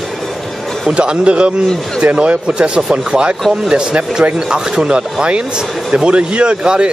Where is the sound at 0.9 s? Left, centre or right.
Right.